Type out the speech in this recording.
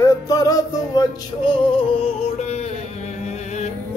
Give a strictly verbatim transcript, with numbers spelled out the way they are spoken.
दर्द वछोड़े।